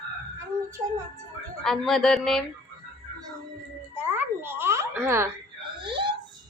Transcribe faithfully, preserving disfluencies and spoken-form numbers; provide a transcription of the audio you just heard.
आणि mother name? हा.